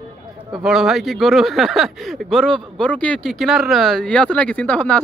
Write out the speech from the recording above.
বড় ভাই কি গরু গরু গরু কি কেনার ইয়ে আছে নাকি, চিন্তা ভাবনা আছে?